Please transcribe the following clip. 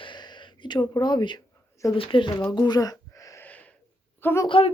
I trzeba porobić. Zabezpieczam na górze. Kawałkami.